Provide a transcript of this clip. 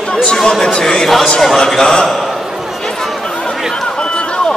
7번 매트에 일어나시기 바랍니다.